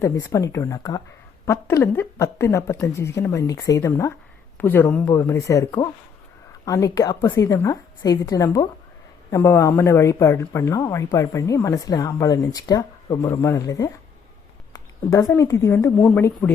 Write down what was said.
Miss பண்ணிட்டோம்னாக்கா 10லேருந்து 10:45 வரைக்கும் நம்ம இன்றைக்கி செய்தோம்னா பூஜை ரொம்ப விமரிசையாக இருக்கும். அன்றைக்கி அப்போ செய்தோம்னா செய்துட்டு நம்ம அம்மனை வழிபாடு பண்ணலாம். வழிபாடு பண்ணி மனசில் அம்பாளை நினச்சிக்கிட்டா ரொம்ப ரொம்ப நல்லது. தசமி திதி வந்து 3 மணிக்கு முடியும்.